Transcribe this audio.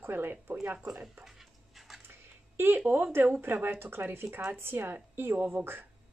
Je lepo, jako lepo. I ovde upravo, eto, klarifikacija i ovog.